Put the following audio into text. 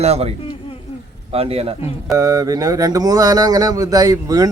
പറയും, പാണ്ഡ്യാന. പിന്നെ 2-3 ആന അങ്ങനെ ഇതായി വീണ്ടും.